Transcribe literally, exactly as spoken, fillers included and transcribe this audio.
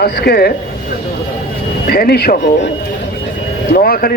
আজকে ফেনী সহ নোয়াখালী।